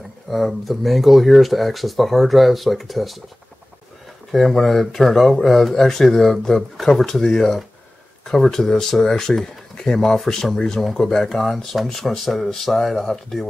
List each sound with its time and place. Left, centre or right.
0.3 s speech: centre
4.3 s speech: centre